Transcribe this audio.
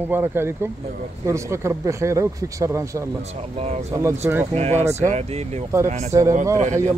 مبارك عليكم، ويرزقك ربي خيرها ويكفيك شرها ان شاء الله. ان شاء الله. ان شاء الله تكون عليكم مباركة، طريق السلامة، وحيا.